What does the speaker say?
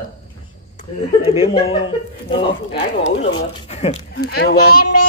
Đây biểu mua cải mũi luôn rồi. Mua qua.